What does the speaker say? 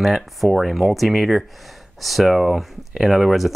Meant for a multimeter. So in other words, a